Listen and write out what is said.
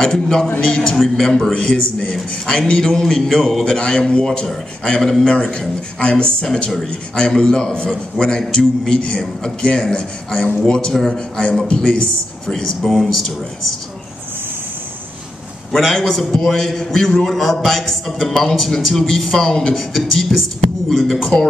I do not need to remember his name. I need only know that I am water. I am an American. I am a cemetery. I am love. When I do meet him again, I am water. I am a place for his bones to rest. When I was a boy, we rode our bikes up the mountain until we found the deepest pool in the core.